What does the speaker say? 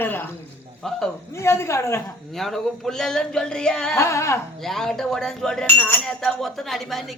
நீ எதுக்கு ஆடுற? எனக்கு புள்ள இல்லைன்னு சொல்றியா? என்கிட்ட உடனே சொல்றேன், நானே தான் ஒத்தனை அடிமை.